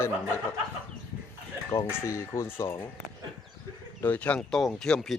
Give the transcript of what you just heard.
ล่นนะครับ กล่อง4x2โดยช่างโต้งเชื่อมผิด